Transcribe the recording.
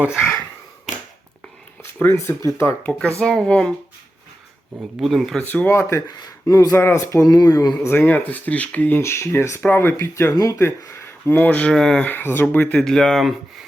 От. В принципі, так, показав вам. От, будемо працювати. Ну, зараз планую зайнятися трішки інші справи, підтягнути. Може, зробити для.